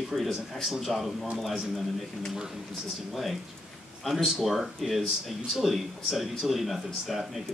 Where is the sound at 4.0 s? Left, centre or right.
Centre.